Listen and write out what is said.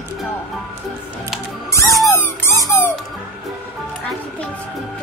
Ó, aqui tem escrito.